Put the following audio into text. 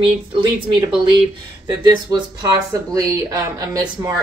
leads me to believe that this was possibly a Mismark.